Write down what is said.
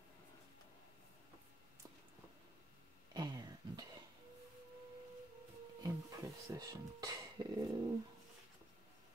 And in position 2.